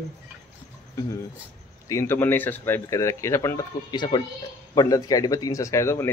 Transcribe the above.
तीन तो मैंने सब्सक्राइब कर रखी है पंडित को, इसे पंडित की आईडी पर तीन सब्सक्राइब तो मैंने।